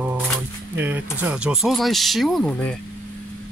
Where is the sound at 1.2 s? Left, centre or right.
Centre.